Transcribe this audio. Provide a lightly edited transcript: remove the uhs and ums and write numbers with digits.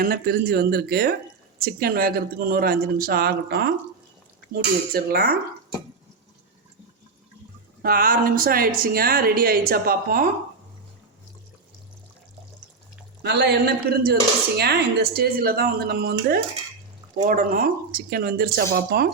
எண்ணெய் பிரிஞ்சு வந்திருக்கு. சிக்கன் வேகிறதுக்கு இன்னொரு 5 நிமிஷம் ஆகட்டும். மூடி வச்சிடலாம். 6 நிமிஷம் ஆயிடுச்சுங்க. ரெடி ஆயிடுச்சா பார்ப்போம். நல்லா எண்ணெய் பிரிஞ்சு வந்துருச்சுங்க. இந்த ஸ்டேஜில் தான் வந்து நம்ம வந்து போடணும். சிக்கன் வந்துருச்சா பார்ப்போம்.